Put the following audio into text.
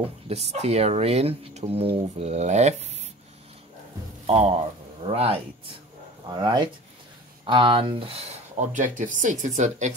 The steering to move left or right. All right, and objective 6, it said